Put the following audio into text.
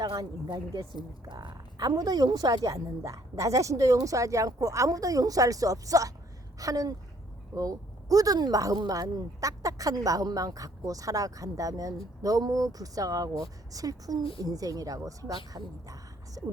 불쌍한 인간이겠습니까? 아무도 용서하지 않는다. 나 자신도 용서하지 않고 아무도 용서할 수 없어 하는 굳은 마음만, 딱딱한 마음만 갖고 살아간다면 너무 불쌍하고 슬픈 인생이라고 생각합니다.